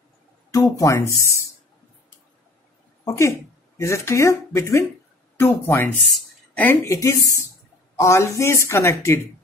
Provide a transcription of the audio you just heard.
2 points. Okay, is it clear? Between 2 points, and it is always connected.